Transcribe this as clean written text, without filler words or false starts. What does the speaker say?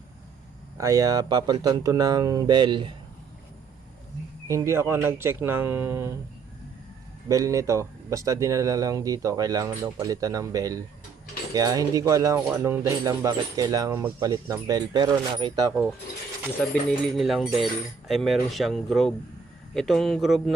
Ay papalitan to ng bell. Hindi ako nag-check ng bell nito. Basta dinala lang dito, kailangan daw palitan ng bell. Kaya hindi ko alam kung anong dahilan bakit kailangan magpalit ng bell. Pero nakita ko yung sa binili nilang bell ay meron siyang groove. Itong groove.